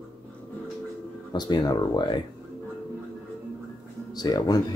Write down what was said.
Must be another way. So yeah, wooden